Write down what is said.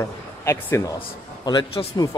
Exynos. But let's just move